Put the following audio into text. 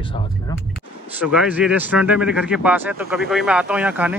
साथ में ना। सो गाइस ये रेस्टोरेंट है मेरे घर के पास है, तो कभी कभी मैं आता हूँ यहाँ खाने।